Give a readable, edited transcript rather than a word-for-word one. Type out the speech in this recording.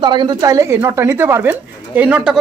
তারা কিন্তু চাইলে এই নটটা নিতে পারবেন। এই নটটা।